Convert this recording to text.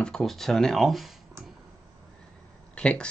Of course, turn it off. Click